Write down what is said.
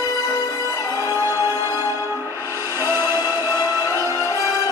(no speech)